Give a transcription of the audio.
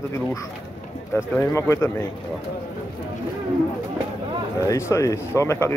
De luxo. Essa também é a mesma coisa também, ó. É isso aí, só mercadoria.